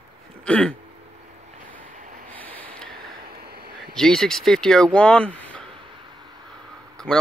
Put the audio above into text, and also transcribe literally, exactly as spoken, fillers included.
G six fifty oh one coming.